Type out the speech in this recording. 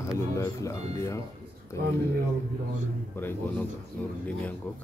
Ahlullah fil ardiya. Amin ya rabbil alamin. Waray ko nok Nuruddin Yankok.